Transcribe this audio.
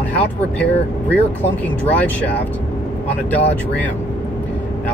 On how to repair rear clunking driveshaft on a Dodge Ram. Now,